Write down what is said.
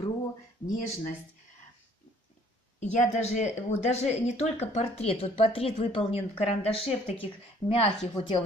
Нежность. Я даже, вот даже не только портрет, вот портрет выполнен в карандаше, в таких мягких, вот я.